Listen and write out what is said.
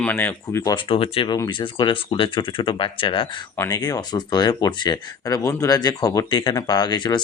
মানে খুবই কষ্ট হচ্ছে এবং বিশেষ করে স্কুলের ছোটো ছোটো বাচ্চারা অনেকেই অসুস্থ হয়ে পড়ছে। তাহলে বন্ধুরা, যে খবরটি এখানে পাওয়া গিয়েছিল।